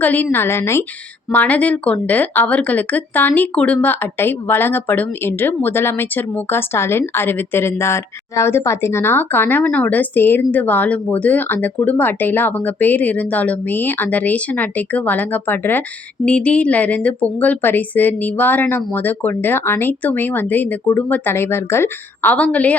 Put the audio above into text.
நலனை மனதில் கொண்டு அவர்களுக்கு தனி குடும்ப அட்டை வழங்கப்படும் என்று முதலமைச்சர் மு.க. ஸ்டாலின் அறிவித்திருந்தார். அதாவது பார்த்திங்கன்னா, கணவனோட சேர்ந்து வாழும்போது அந்த குடும்ப அட்டையில் அவங்க பேர் இருந்தாலுமே அந்த ரேஷன் அட்டைக்கு வழங்கப்படுற நிதியிலிருந்து பொங்கல் பரிசு, நிவாரணம் முதற்கொண்டு அனைத்துமே வந்து இந்த குடும்ப தலைவர்கள் அவங்களே.